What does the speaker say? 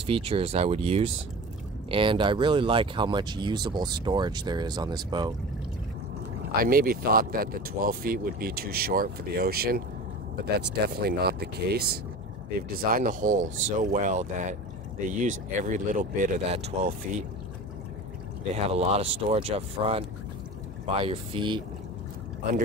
Features I would use, and I really like how much usable storage there is on this boat. I maybe thought that the 12 feet would be too short for the ocean, but that's definitely not the case. They've designed the hull so well that they use every little bit of that 12 feet. They have a lot of storage up front, by your feet, under.